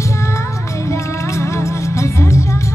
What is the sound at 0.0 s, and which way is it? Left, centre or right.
Music, left.